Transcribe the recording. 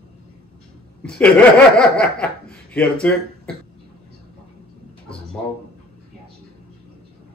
You got a tick? That's a ball.